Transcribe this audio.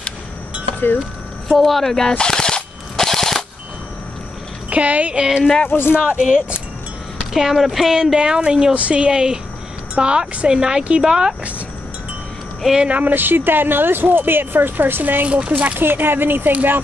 Two. Full auto, guys. Okay, and that was not it. Okay, I'm going to pan down and you'll see a box, a Nike box. And I'm going to shoot that. Now, this won't be at first person angle because I can't have anything bouncing.